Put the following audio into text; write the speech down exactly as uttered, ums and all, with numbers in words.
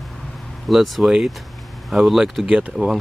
Let's wait. I would like to get one.